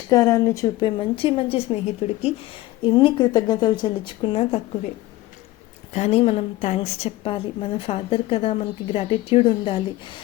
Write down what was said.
పరిష్కారాన్ని చూపే మంచి మంచి స్నేహితుడికి ఎన్ని కృతజ్ఞతలు చెల్లించుకున్నా తక్కువే. కానీ మనం thanks చెప్పాలి. మన ఫాదర్ కదా, మనకి గ్రాటిట్యూడ్ ఉండాలి.